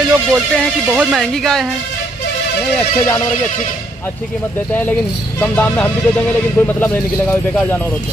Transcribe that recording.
लोग बोलते हैं कि बहुत महंगी गाय है। नहीं, अच्छे जानवर की अच्छी अच्छी कीमत देते हैं, लेकिन कम दाम में हम भी दे देंगे, लेकिन कोई मतलब नहीं निकलेगा, बेकार जानवर होते हैं।